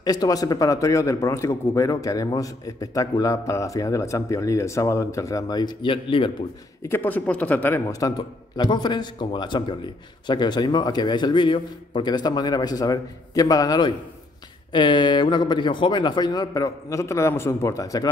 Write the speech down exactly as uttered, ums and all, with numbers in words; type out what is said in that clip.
Esto va a ser preparatorio del pronóstico cubero que haremos espectacular para la final de la Champions League del sábado entre el Real Madrid y el Liverpool. Y que por supuesto acertaremos tanto la Conference como la Champions League. O sea que os animo a que veáis el vídeo porque de esta manera vais a saber quién va a ganar hoy. Eh, una competición joven, la Feyenoord, pero nosotros le damos su importancia.